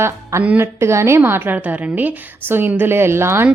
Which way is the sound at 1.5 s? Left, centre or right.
Right.